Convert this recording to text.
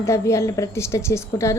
బాంధవ్యాలను ప్రతిష్ట చేసుకుంటారు.